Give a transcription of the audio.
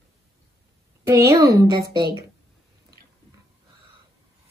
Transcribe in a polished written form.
Boom, that's big.